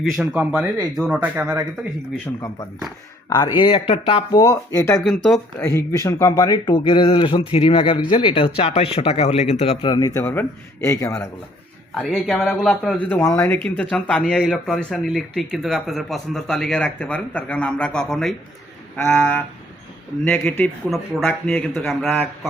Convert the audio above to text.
Hikvision কোম্পানির এই দুটোটা camera কিন্তু হিকভিশন কোম্পানির। আর এই একটা টাপো, এটা কিন্তু হিকভিশন কোম্পানির 2K resolution 3 megapixel, এটা হচ্ছে 2800 টাকা হলে কিন্তু আপনারা নিতে পারবেন এই ক্যামেরাগুলো। আর এই ক্যামেরাগুলো আপনারা যদি অনলাইনে কিনতে চান, তানিয়া electronics and electric কিন্তু আপনাদের পছন্দের তালিকায় রাখতে পারেন। তার কারণ আমরা কখনোই নেগেটিভ কোনো প্রোডাক্ট নিয়ে কিন্তু আমরা।